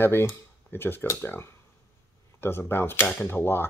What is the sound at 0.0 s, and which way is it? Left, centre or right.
Speech, left.